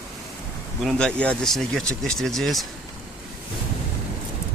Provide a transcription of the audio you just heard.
Bunun da iadesini gerçekleştireceğiz.